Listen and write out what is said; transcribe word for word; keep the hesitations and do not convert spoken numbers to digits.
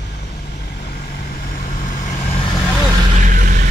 (no speech)